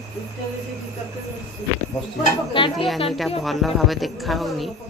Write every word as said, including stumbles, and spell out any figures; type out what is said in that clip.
ବିରିୟାନୀଟା ଭଲ ଭାବେ ଦେଖା ହେଉନି।